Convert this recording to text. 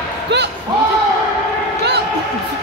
Go! Go!